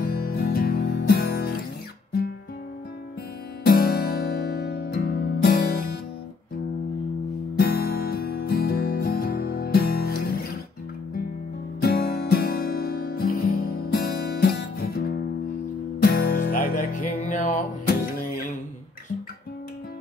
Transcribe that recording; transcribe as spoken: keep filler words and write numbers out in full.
Just like that king now on his knees.